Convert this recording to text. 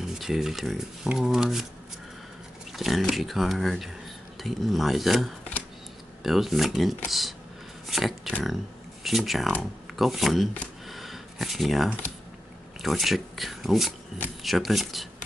1, 2, 3, 4. Just the energy card. Titan Liza. Bill's Maintenance. Cacturne. Chinchou. Goplin. Cacnea. Torchic. Oh, Shuppet.